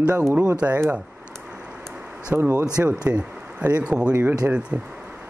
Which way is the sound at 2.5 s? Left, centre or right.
Right.